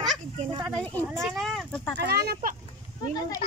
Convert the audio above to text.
Ala na. Ala na po.